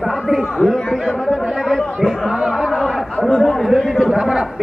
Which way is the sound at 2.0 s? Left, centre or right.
Centre.